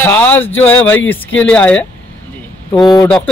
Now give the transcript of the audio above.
खास जो है भाई इसके लिए आए हैं। तो डॉक्टर।